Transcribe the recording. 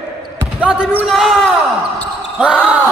Datemi una A!